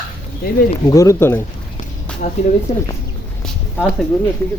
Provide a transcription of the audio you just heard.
গরু তো নেই। আসলে বেশি আছে গরু আছে।